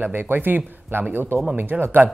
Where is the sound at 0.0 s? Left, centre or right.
Right.